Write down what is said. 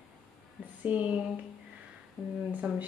The sink, and some.